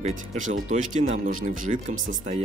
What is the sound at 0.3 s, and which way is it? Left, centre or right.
Speech, right.